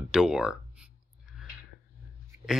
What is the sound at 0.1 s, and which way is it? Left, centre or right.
Speech, centre.